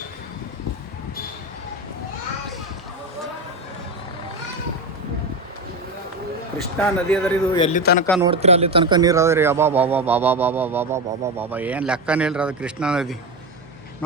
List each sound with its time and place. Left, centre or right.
6.7 s speech: centre
7.5 s a man's voice: centre
7.8 s speech: left
8.2 s speech: centre